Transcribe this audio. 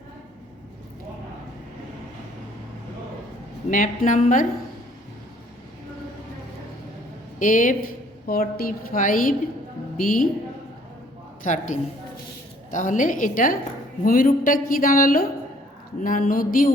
Map number F45B13। তাহলে এটা ভূমিরূপটা কি দাঁড়ালো না নদী।